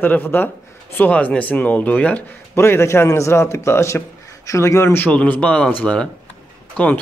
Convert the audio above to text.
Tarafı da su haznesinin olduğu yer. Burayı da kendiniz rahatlıkla açıp şurada görmüş olduğunuz bağlantılara kontrol.